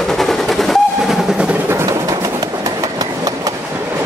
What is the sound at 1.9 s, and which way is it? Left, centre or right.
Train, right.